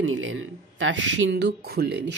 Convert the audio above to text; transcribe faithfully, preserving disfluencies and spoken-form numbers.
নিলেন, তার সিন্দুক খুললেন।